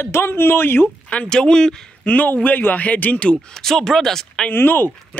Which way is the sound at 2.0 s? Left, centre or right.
Left.